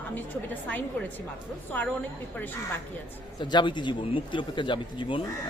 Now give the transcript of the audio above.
আমি ছবিটা সাইন করেছি মাত্র, সো আরও অনেক প্রিপারেশন বাকি আছে। যাবিত জীবন, মুক্তির অপেক্ষা যাবিত জীবন।